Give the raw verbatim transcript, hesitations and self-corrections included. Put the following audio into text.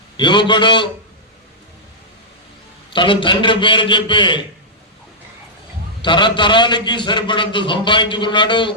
యువకుడు తన తండ్రి పేరు చెప్పి తరతరాలకి సరిపడంత సంపాదించుకున్నాడు.